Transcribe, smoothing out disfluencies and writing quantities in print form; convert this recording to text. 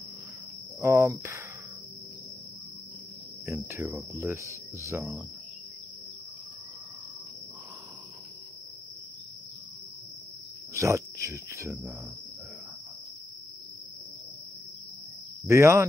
Into a bliss zone. Satchitananda. Beyond